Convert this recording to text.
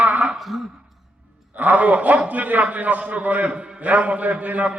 কারো হক যদি আপনি নষ্ট করেন, কিয়ামতের দিন আপনি।